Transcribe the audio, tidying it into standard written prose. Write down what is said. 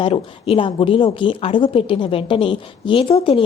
ఇలా గుడిలోకి అడుగుపెట్టిన వెంటనే ఏదో తెలియని.